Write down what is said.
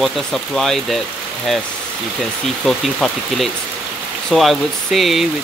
Water supply that has, you can see, floating particulates. So I would say with